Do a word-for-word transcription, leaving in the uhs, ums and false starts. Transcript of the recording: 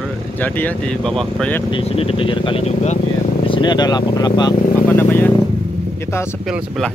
Jadi ya di bawah proyek di sini di pinggir kali juga. Di sini ada lapak-lapak apa namanya? Kita sepil sebelah.